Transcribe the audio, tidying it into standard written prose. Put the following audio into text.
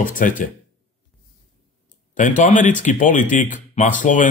Chcete. Tento americký politik má